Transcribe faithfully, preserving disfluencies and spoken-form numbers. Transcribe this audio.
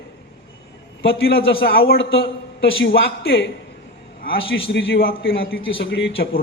पतीला जसं आवडतं तशी वागते, अशी स्त्री जी वागते ना, तिची सगळी इच्छा पूर्ण.